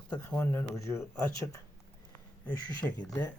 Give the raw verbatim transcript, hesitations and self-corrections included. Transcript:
Huninin ucu açık ve şu şekilde.